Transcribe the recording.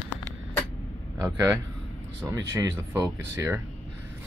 Okay, so let me change the focus here.